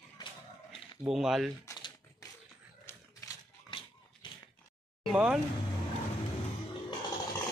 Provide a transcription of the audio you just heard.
Bungal. Man.